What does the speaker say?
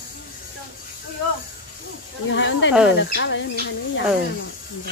Nws hais ua ntej nws hais lawv qab los yog nws hais nws ib yam?